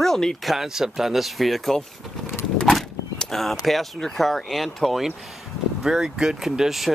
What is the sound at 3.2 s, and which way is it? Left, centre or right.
Speech, centre.